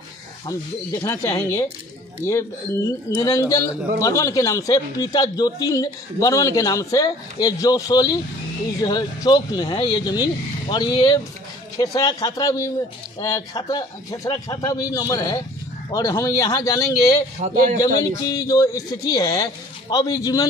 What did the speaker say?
हम देखना चाहेंगे ये निरंजन बर्मन के नाम से, पिता ज्योति बर्मन के नाम से ये जौसोली जो है चौक में है ये ज़मीन। और ये खेसरा खाता भी नंबर है। और हम यहाँ जानेंगे ये ज़मीन की जो स्थिति है। अब ये ज़मीन।